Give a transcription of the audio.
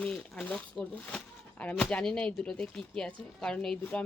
আমি আনবক্স করব। আর আমি জানি না এই দুটোতে কী কী আছে, কারণ এই দুটো।